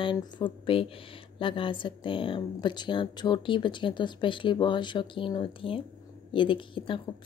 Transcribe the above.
Foot पे लगा सकते हैं। बच्चियाँ, छोटी बच्चियाँ तो स्पेशली बहुत शौकीन होती हैं। ये देखिए कितना खूब।